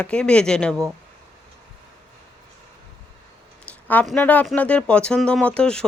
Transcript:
ভেজে নেব। আপনারা আপনাদের পছন্দ মতো।